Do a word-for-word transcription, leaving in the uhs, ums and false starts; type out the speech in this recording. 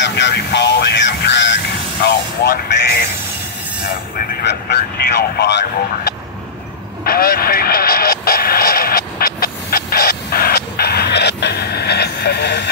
M W, follow the Amtrak out one main. Uh, we leave at thirteen oh five, over. All right, face.